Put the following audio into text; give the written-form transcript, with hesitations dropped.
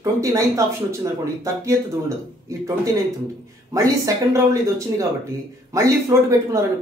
29th option వచ్చింది అనుకోండి, ఈ 30th ఉండదు, ఈ 29th ఉంటుంది. మళ్ళీ సెకండ్ రౌండ్లో ఇది వచ్చింది కాబట్టి మళ్ళీ ఫ్లోట్ పెట్టుకున్నారనుకోండి.